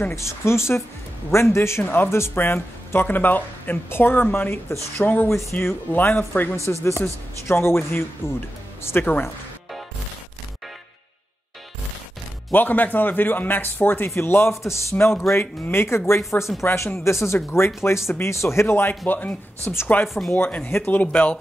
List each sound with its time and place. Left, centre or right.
0.1 s a man's voice: left
6.5 s a man's voice: left
8.8 s speech: left
12.5 s a man's voice: left
16.3 s speech: left
16.6 s a man's voice: left
19.6 s a man's voice: left
20.2 s speech: left